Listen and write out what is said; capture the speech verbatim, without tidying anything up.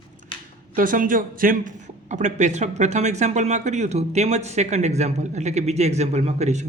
તો સમજો, જેમ આપણે પ્રથમ એક્ઝામ્પલમાં કર્યું હતું તેમ જ સેકન્ડ એક્ઝામ્પલ, એટલે કે બીજા એક્ઝામ્પલમાં કરીશું.